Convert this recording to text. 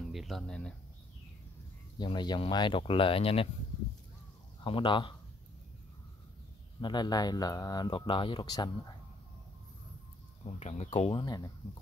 Đi lên này nè. Dòng này dòng mai đột lệ nha anh em, không có đỏ, nó lai lai là đọt đỏ với đọt xanh. Quan trọng cái củ nó này nè.